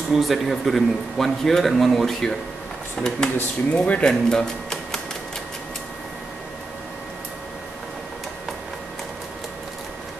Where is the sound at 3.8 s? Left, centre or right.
Left.